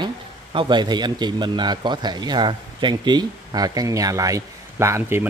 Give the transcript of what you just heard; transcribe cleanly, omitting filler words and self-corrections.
Nó về thì anh chị mình có thể trang trí căn nhà lại là anh chị mình.